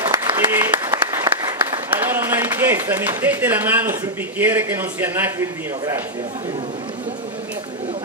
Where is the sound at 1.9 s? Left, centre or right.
Centre.